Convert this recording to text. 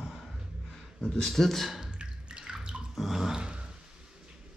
Was ist das? Aha.